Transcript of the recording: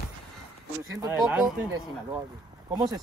Conociendo un poco de Sinaloa, viejo. ¿Cómo se